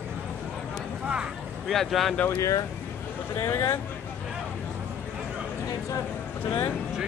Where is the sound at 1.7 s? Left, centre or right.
Centre.